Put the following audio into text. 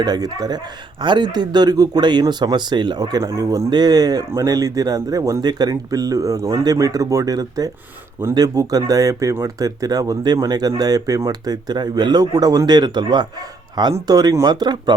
ಆಗಿರ್ತಾರೆ. ಆ ರೀತಿ ಇದ್ದವರಿಗೂ ಕೂಡ ಏನೂ ಸಮಸ್ಯೆ ಇಲ್ಲ, ಓಕೆನಾ? ನೀವು ಒಂದೇ ಮನೇಲಿದ್ದೀರಾ ಅಂದರೆ ಒಂದೇ ಕರೆಂಟ್ ಬಿಲ್ಲು, ಒಂದೇ ಮೀಟ್ರ್ ಬೋರ್ಡ್ ಇರುತ್ತೆ, ಒಂದೇ ಭೂ ಕಂದಾಯ ಪೇ ಮಾಡ್ತಾ ಇರ್ತೀರಾ, ಒಂದೇ ಮನೆ ಕಂದಾಯ ಪೇ ಮಾಡ್ತಾ ಇರ್ತೀರಾ, ಇವೆಲ್ಲವೂ ಕೂಡ ಒಂದೇ ಇರುತ್ತಲ್ವಾ? ಅಂಥವ್ರಿಗೆ ಮಾತ್ರ.